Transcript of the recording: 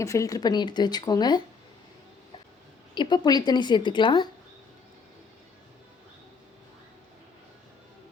Filter பண்ணி எடுத்து வச்சுக்கோங்க. இப்போ புளித்தண்ணி சேர்த்துக்கலாம்.